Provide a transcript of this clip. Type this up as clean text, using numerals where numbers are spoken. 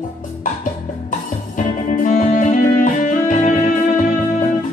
(no speech)